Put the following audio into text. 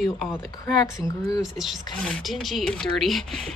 All the cracks and grooves. It's just kind of dingy and dirty.